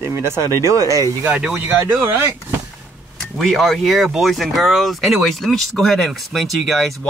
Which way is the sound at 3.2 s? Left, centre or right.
Centre.